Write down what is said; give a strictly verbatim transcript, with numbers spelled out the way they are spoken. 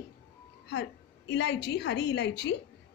हर इलायची, हरी इलायची।